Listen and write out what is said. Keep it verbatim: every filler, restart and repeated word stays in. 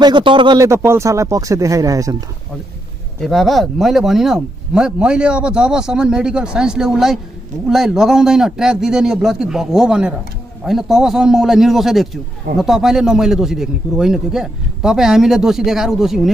तपाईँको तर्कले त पल्सालाई पक्ष देखाइरहेछ नि त। ए बाबा, मैले भनिनँ, मैले अब जबसम्म मेडिकल साइन्सले उसलाई उसलाई लगाउँदैन, ट्र्याक दिँदैन यो बलात्कृत भएको हो भनेर होइन, तबसम्म म उसलाई निर्दोषै देख्छु। न तपाईँले न मैले दोषी देख्ने कुरो होइन त्यो क्या। तपाईँ हामीले दोषी देखाएर ऊ दोषी हुने।